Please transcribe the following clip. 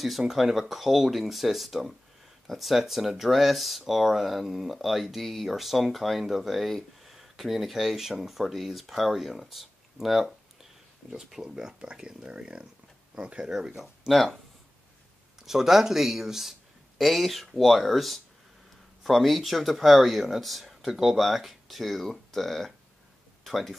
Some kind of a coding system that sets an address or an ID or some kind of a communication for these power units. Now, just plug that back in there again. Okay, there we go. Now, so that leaves 8 wires from each of the power units to go back to the 24.